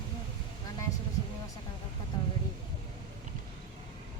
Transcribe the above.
ನನ್ನ ಹೆಸರು ಶ್ರೀನಿವಾಸ ಕನಕಪ್ಪ ತಳಗಡಿ.